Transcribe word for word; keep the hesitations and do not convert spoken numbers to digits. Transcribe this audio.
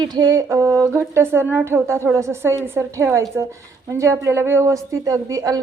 पीठ हे घट्टसर न ठेवता थोडंसं सैलसर ठेवायचं, म्हणजे आपल्याला व्यवस्थित अगदी अल.